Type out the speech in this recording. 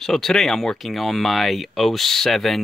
So today I'm working on my 07